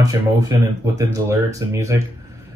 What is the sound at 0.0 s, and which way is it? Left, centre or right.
Speech, centre.